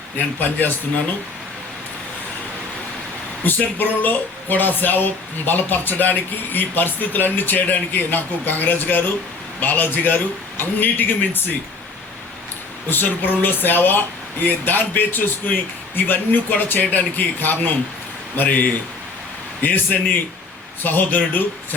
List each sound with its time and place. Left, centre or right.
0.3 s speech: left
3.4 s speech: left
12.9 s a man's voice: left